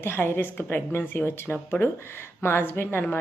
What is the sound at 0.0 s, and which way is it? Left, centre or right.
A woman's voice, left.